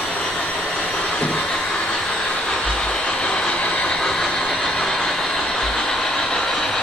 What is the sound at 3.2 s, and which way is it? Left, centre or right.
Train, centre.